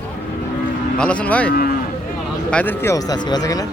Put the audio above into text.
ভালো আছেন ভাই? ভাইদের কি অবস্থা আজকে বেচা কিনা?